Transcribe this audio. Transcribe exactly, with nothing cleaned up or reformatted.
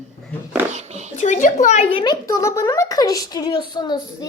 Çocuklar, yemek dolabını mı karıştırıyorsunuz?